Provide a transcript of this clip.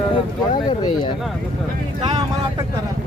क्या कर रहे हैं यार? काय आम्हाला अटक करा.